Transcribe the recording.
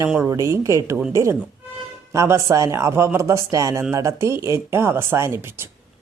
ങ്ങളോടെയും കേട്ടുകൊണ്ടിരുന്നു. അവസാനം അപമൃത സ്നാനം നടത്തി യജ്ഞം അവസാനിപ്പിച്ചു.